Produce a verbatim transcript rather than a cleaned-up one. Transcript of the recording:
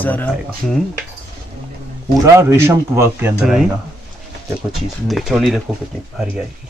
Work आएगा, हम्म पूरा रेशम वर्क के अंदर आएगा। देखो चीज, चोली देखो कितनी भारी आएगी।